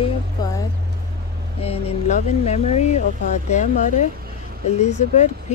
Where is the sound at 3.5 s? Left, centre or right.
Left.